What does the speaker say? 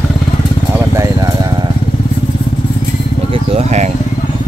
Ở bên đây là những cái cửa hàng.